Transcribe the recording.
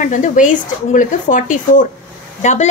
வந்து வேஸ்ட் உங்களுக்கு 44, டபுள்.